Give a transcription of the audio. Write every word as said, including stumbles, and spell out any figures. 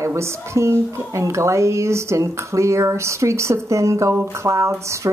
Was pink and glazed and clear, streaks of thin gold clouds.